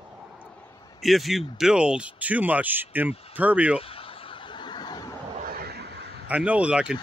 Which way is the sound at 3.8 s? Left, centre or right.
Left.